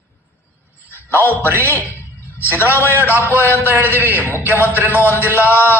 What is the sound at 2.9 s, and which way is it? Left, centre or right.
Speech, right.